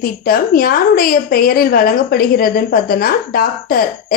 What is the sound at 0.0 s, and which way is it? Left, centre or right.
A woman's voice, left.